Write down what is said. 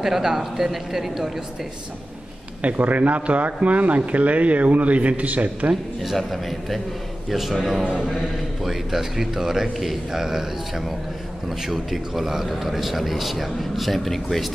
Opera d'arte nel territorio stesso. Ecco, Renato Hackmann, anche lei è uno dei 27? Esattamente, io sono un poeta scrittore che siamo conosciuti con la dottoressa Alessia sempre in questi